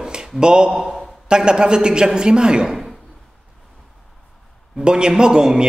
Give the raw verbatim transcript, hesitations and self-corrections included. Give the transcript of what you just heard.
Bo tak naprawdę tych grzechów nie mają. Bo nie mogą mieć.